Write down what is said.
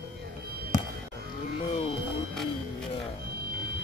Hello, yeah.